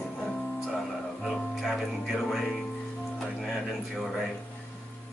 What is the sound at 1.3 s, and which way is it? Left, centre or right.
Speech, centre.